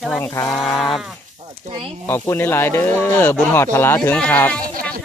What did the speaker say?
ทองครับ ขอบคุณหลายๆเด้อบุญหอดพลาถึงครับ